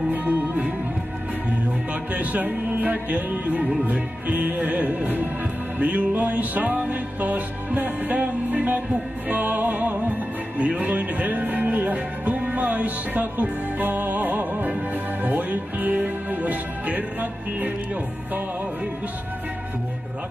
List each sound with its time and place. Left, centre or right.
0.1 s music: right
2.1 s music: right
10.6 s speech: right
15.2 s music: right